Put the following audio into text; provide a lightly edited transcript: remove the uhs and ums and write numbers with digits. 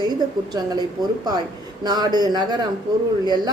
செய்த குற்றங்களை பொறுப்பாய். நாடு நகரம் பொருள்.